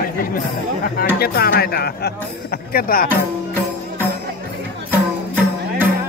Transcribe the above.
କେଟା ଏଟା? କେଟା?